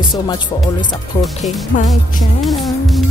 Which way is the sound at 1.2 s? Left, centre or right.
Centre.